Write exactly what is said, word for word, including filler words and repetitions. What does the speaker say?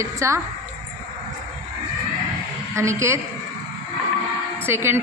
चा अनिकेत सेकंड.